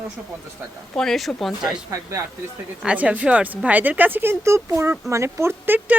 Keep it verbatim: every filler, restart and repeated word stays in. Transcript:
পনেরোশো পঞ্চাশ টাকা। পনেরোশো পঞ্চাশ। সাইজ থাকবে আটত্রিশ থেকে আচ্ছা ভিউয়ার্স, ভাইদের কাছে কিন্তু পুরো- মানে প্রত্যেকটা।